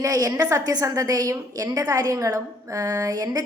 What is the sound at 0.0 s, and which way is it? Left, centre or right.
A woman's voice, right.